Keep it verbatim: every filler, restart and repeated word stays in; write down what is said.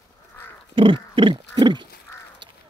(no speech)